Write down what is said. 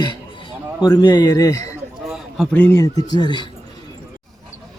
பொறுமையாக ஏறு அப்படின்னு என்னை திட்டுறாரு.